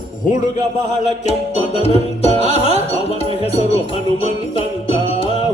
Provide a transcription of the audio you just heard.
ಹುಡುಗ ಬಹಳ ಕೆಂಪದನಂತ, ಅವನ ಹೆಸರು ಹನುಮಂತಂತ.